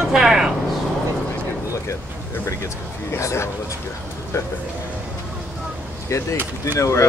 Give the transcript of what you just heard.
Pounds. Look at everybody gets confused. So I'll let you go. Get these. You do know where.